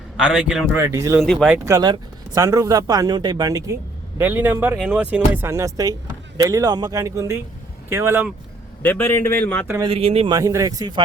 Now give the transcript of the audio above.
60 kilometre diesel ఉంది. White colour, sun roof తప్ప అన్నీ ఉంటాయి బండికి. ఢిల్లీ number, NOC invoice అన్నీ వస్తాయి. ఢిల్లీలో అమ్మకానికి ఉంది. కేవలం 72,000 మాత్రమే తిరిగింది. మహీంద్రా XUV.